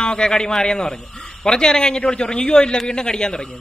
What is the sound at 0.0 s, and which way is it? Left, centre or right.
Speech, left.